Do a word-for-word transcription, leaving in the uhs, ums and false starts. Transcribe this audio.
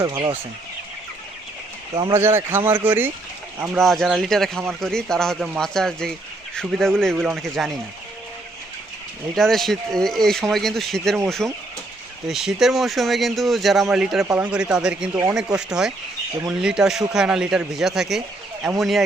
ভালো আছেন। তো আমরা যারা খামার করি, আমরা যারা লিটারে খামার করি, তারা হয়তো মাচার যে সুবিধাগুলো এগুলো অনেকে জানি না। লিটারে শীত, এই সময় কিন্তু শীতের মৌসুম। তো এই শীতের মৌসুমে কিন্তু যারা আমরা লিটারে পালন করি তাদের কিন্তু অনেক কষ্ট হয়। যেমন লিটার শুকায় না, লিটার ভিজা থাকে, অ্যামোনিয়া।